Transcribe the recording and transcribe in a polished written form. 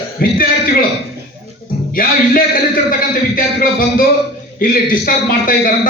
ವಿದ್ಯಾರ್ಥಿಗಳು ಯಾವ ಇಲ್ಲೇ ಕಲಿತಿರ್ತಕ್ಕಂಥ ವಿದ್ಯಾರ್ಥಿಗಳು ಬಂದು ಇಲ್ಲಿ ಡಿಸ್ಟರ್ಬ್ ಮಾಡ್ತಾ ಇದ್ದಾರೆ ಅಂತ.